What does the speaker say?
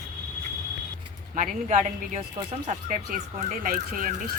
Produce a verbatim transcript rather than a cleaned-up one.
మరిన్ని garden videos కోసం subscribe చేసుకోండి, లైక్ చేయండి.